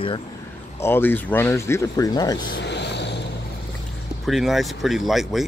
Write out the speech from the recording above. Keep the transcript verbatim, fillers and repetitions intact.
Here, all these runners, these are pretty nice. Pretty nice, pretty lightweight.